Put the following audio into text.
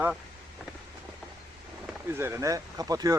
Üzerine kapatıyorum.